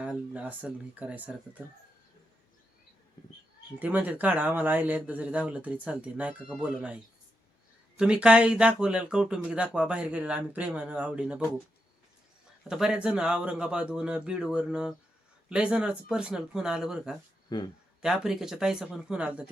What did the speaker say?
असेल नाही करायसारखं तर. ते म्हणतात काढा, आम्हाला आईला एकदा जरी दाखवलं तरी चालते, नाही का बोल नाही. तुम्ही काय दाखवलं कौटुंबिक दाखवा, बाहेर गेलेलं आम्ही प्रेमानं आवडीनं बघू. आता बऱ्याच जण औरंगाबादवरनं, बीडवरनं लय जणांचं पर्सनल फोन आलं बरं का. त्या आफ्रिकेच्या ताईचा पण फोन आला.